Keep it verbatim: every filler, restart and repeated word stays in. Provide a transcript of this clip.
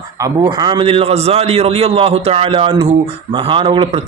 അബൂ ഹാമിദ് ഗസാലി റളിയല്ലാഹു തആല അൻഹു മഹാനവകൾ.